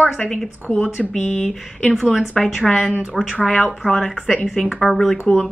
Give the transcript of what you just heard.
I think it's cool to be influenced by trends or try out products that you think are really cool and